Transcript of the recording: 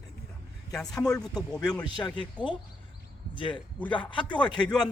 됩니다. 한 3월부터 모병을 시작했고 이제 우리가 학교가 개교한.